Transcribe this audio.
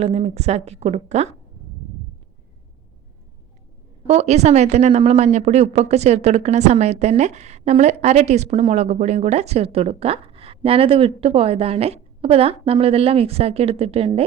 ഒന്ന് മിക്സാക്കി കൊടുക്കുക. അപ്പോൾ ഈ സമയത്ത് തന്നെ നമ്മൾ മഞ്ഞൾപ്പൊടി ഉപ്പൊക്കെ ചേർത്ത് കൊടുക്കുന്ന സമയത്ത് തന്നെ നമ്മൾ 1/2 ടീസ്പൂൺ മുളക് പൊടിയും കൂടെ ചേർത്ത് കൊടുക്കുക. ഞാനത് വിട്ടു പോയതാണ്. അപ്പോൾ ഇതാ നമ്മളിതെല്ലാം മിക്സാക്കി എടുത്തിട്ടുണ്ട്.